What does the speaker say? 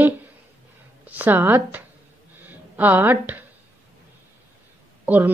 7, 8 और।